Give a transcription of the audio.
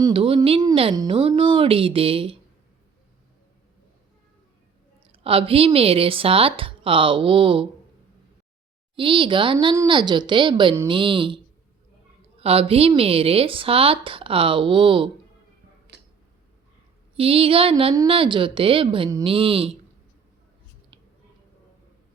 ಇಂದು ನಿನ್ನನ್ನು ನೋಡಿದೆ. अभी मेरे साथ आओ. ಈಗ ನನ್ನ ಜೊತೆ ಬನ್ನಿ. अभी मेरे साथ आओ. ಈಗ ನನ್ನ ಜೊತೆ ಬನ್ನಿ.